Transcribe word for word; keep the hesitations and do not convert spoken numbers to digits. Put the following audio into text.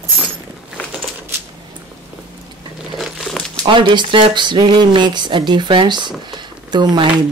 All these straps really makes a difference to my